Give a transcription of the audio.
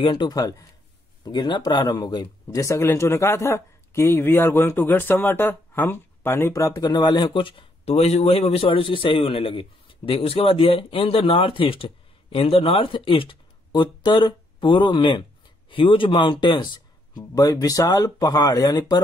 Began to fall, गिरना प्रारंभ हो गई। जैसा कि लेंचो ने कहा था कि we are going to get some water, हम पानी प्राप्त करने वाले हैं कुछ, तो वही भविष्यवाणी उसकी सही होने लगी। देख उसके बाद दिया in the north east, in the north east उत्तर पूर्व में, ह्यूज माउंटेन्स विशाल पहाड़ यानी।